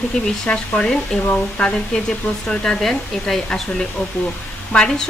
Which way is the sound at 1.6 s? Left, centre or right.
Centre.